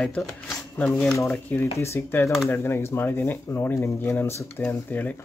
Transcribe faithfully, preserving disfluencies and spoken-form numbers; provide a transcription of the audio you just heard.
ಆಯಿತು. ನಮಗೆ ನೋಡೋಕ್ಕೆ ಈ ರೀತಿ ಸಿಗ್ತಾ ಇದೆ. ಒಂದೆರಡು ದಿನ ಯೂಸ್ ಮಾಡಿದ್ದೀನಿ, ನೋಡಿ ನಿಮ್ಗೆ ಏನು ಅನಿಸುತ್ತೆ ಅಂತೇಳಿ.